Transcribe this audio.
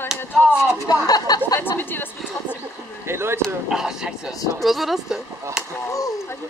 Ich wette mit dir, das wird trotzdem cool. Hey Leute. Ah, scheiße. Was war das denn?